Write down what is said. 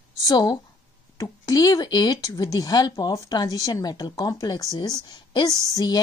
So to cleave it with the help of transition metal complexes is CN.